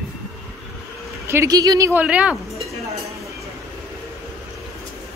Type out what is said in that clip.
खिड़की क्यों नहीं खोल रहे आप?